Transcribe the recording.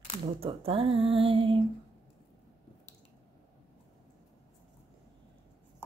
Luto time!